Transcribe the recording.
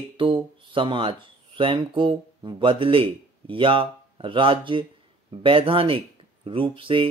एक तो समाज स्वयं को बदले या राज्य वैधानिक रूप से।